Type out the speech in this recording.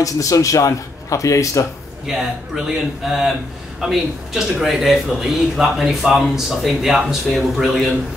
In the sunshine. Happy Easter. Yeah, brilliant. I mean, just a great day for the league. That many fans. I think the atmosphere were brilliant.